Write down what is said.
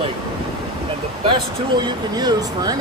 And the best tool you can use for any